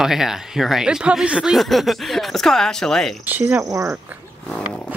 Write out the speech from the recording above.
Oh yeah, you're right. We're probably sleeping still. Let's call Ashley. She's at work. Oh.